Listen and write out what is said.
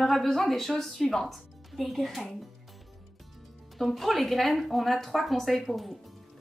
On aura besoin des choses suivantes. Des graines. Donc pour les graines, on a trois conseils pour vous.